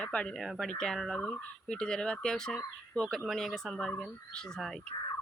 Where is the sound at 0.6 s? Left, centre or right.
Centre.